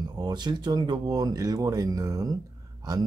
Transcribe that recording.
실전교본 1권에 있는.